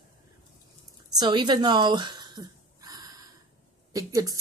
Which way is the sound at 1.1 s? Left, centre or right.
Centre.